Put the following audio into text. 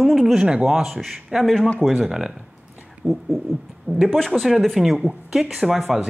No mundo dos negócios é a mesma coisa, galera. Depois que você já definiu o que que você vai fazer,